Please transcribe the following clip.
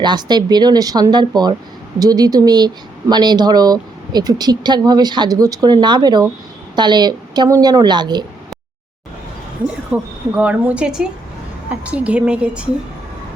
রাস্তায় বেরোলে সন্ধ্যার পর যদি তুমি মানে ধরো একটু ঠিকঠাকভাবে সাজগোজ করে না বেরো, তাহলে কেমন যেন লাগে। দেখো ঘর মুছেছি আর কি ঘেমে গেছি।